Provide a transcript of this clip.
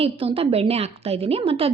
ಇತ್ತು ಅಂತ ಬೆಣ್ಣೆ ಹಾಕ್ತಾಯಿದ್ದೀನಿ. ಮತ್ತು.